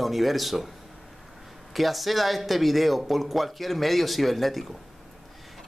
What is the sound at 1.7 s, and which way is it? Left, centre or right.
Speech, centre.